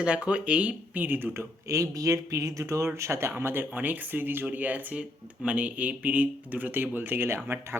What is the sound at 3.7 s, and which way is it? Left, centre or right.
Speech, right.